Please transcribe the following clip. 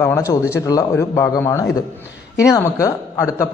തവണ ചോദിച്ചിട്ടുള്ള ഒരു ഭാഗമാണ് ഇത്. ഇനി നമുക്ക് അടുത്ത